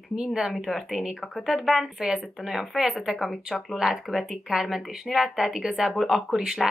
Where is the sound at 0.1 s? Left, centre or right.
Centre.